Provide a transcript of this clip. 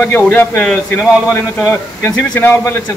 କି Odia cinema hall ବାଲେ ଇନ କେନ୍ସି ବି ସିନେମା ହଲ୍ ବାଲେ।